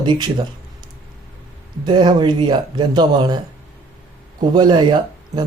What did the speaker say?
ദീക്ഷിതർ. ഇദ്ദേഹം എഴുതിയ ഗ്രന്ഥമാണ് കുവലയ.